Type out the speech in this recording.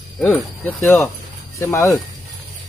Ừ, tiếp chưa? Xem mà ừ.